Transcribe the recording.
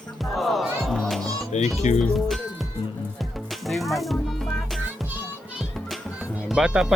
Thank you. Ito yung Ano, nung bata. Bata pa.